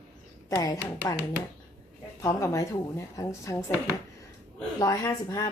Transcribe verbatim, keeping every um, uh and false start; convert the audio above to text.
แต่ถังปั่นอันเนี้ย พร้อมกับไม้ถูเนี่ยทั้งทั้งเซ็ตเนี่ย ร้อยห้าสิบห้า